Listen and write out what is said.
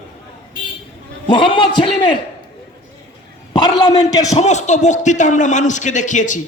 মোহাম্মদ সেলিমের পার্লামেন্টের সমস্ত বক্তৃতা আমরা মানুষকে দেখিয়েছি।